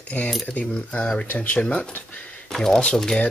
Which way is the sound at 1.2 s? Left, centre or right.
Left.